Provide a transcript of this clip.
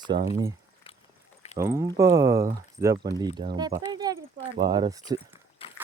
சாமி, ரொம்ப இதாக பண்ணிட்டாங்கப்பா ஃபாரஸ்ட்டு.